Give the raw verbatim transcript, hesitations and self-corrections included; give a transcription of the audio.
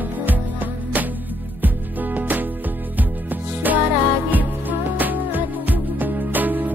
Suara gitarmu.